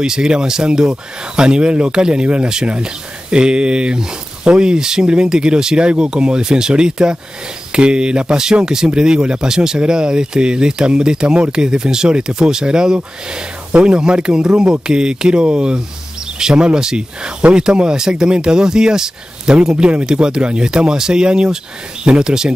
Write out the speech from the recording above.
Y seguir avanzando a nivel local y a nivel nacional. Hoy simplemente quiero decir algo como defensorista, que la pasión que siempre digo, la pasión sagrada de este amor que es defensor, este fuego sagrado, hoy nos marca un rumbo que quiero llamarlo así. Hoy estamos exactamente a 2 días de haber cumplido 94 años, estamos a 6 años de nuestro